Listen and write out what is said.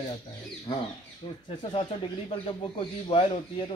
जाता है। हाँ। तो 600-700 डिग्री पर जब वो कोई चीज़ बॉयल होती है तो।